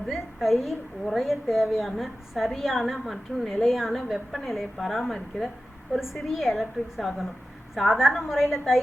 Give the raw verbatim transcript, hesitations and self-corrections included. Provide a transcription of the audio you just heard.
தயிர் உறைய தேவையான சரியான மற்றும் நிலையான வெப்பநிலையை பராமரிக்கிற ஒரு சிறிய எலக்ட்ரிக் சாதனம். சாதாரண முறையில் தயிர்.